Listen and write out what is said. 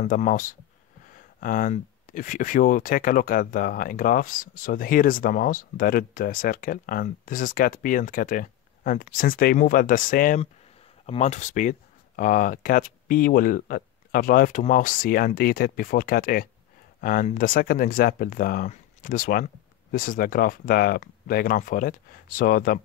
The mouse. And if you take a look at the graphs, so here is the mouse, the red circle, and this is cat B and cat A. And since they move at the same amount of speed, cat B will arrive to mouse C and eat it before cat A. And the second example, this one, this is the graph, the diagram for it. So the